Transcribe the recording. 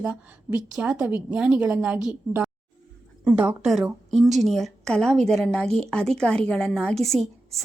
ವಿಖ್ಯಾತ ವಿಜ್ಞಾನಿಗಳನ್ನಾಗಿ, doctor, engineer, ಕಲಾವಿದರನ್ನಾಗಿ, ಅಧಿಕಾರಿಗಳನ್ನಾಗಿಸಿ.